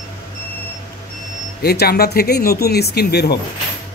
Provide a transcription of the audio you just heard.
এই চামড়া থেকেই নতুন স্কিন বের হবে।